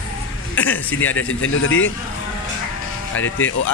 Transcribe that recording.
Sini ada cendol tadi. Ada teh.